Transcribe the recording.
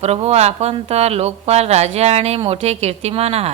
प्रभो, आपण तर लोकपाल राजा आणि मोठे कीर्तिमान आहात.